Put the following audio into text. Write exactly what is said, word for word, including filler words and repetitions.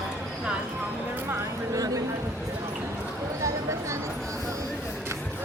Lalabas sana si.